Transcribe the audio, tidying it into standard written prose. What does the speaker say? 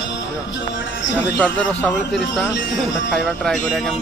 ଦେଖିପାରୁଥିବେ, ରସାବଳି 30 ଟଙ୍କା। ଗୋଟେ ଖାଇବା ଟ୍ରାଏ କରିବା କେମିତି।